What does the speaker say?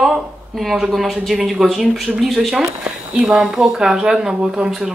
Mimo że go noszę 9 godzin, przybliżę się i Wam pokażę, no bo to myślę, że